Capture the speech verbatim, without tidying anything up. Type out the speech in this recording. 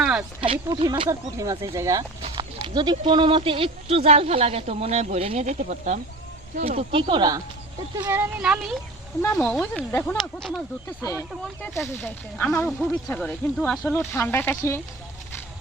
মাছ খালি পুঁটি মাছ আর পুঁটি মাছ এই জায়গা। যদি কোনো মতে একটু জাল ফেলা গেত মনে হয় ভরে নিয়ে যেতে পারতাম, কিন্তু কি করা। তো তুমি আর আমি নামি। নামো, ওই যে দেখো না কত মাছ ধরতেছে। আমার তো মন চাইতেছে যাইতে। আমারও খুব ইচ্ছা করে, কিন্তু আসলে ঠান্ডা কাশি।